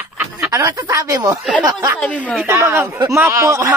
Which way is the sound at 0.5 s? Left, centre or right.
Right.